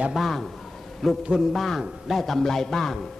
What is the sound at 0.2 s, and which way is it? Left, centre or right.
Speech, centre.